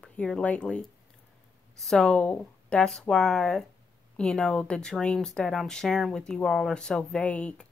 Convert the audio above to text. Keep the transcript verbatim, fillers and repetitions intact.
here lately. So that's why, you know, the dreams that I'm sharing with you all are so vague.